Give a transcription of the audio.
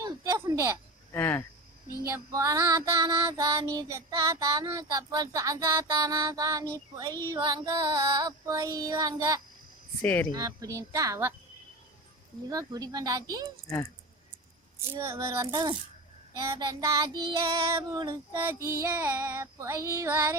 வித்தியாசந்தே. நீங்க போனா தானா சாமி, செத்தா தானா கப்பல், சாஞ்சா தானா சாமி, போய் வாங்க போய் வாங்க. சரி. அப்படின்ட்டு அவ இவ குடி பண்டாட்டி. இவர் வந்தவன் என் பெண்டாட்டிய புழுக்கதிய போய் வரே.